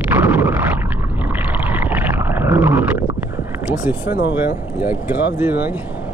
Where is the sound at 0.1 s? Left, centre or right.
Centre.